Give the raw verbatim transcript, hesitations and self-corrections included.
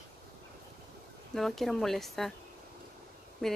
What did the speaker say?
No lo quiero molestar. Miren.